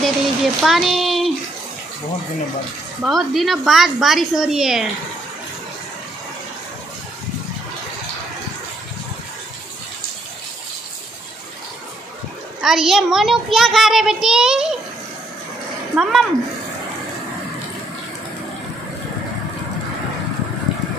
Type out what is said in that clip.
देख लीजिए पानी, बहुत दिनों बाद बारिश हो रही है। और ये मोनू क्या खा रहे बेटी? मम्मम।